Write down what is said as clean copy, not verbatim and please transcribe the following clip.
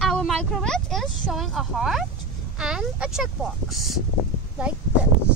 Our microbit is showing a heart and a checkbox, like this.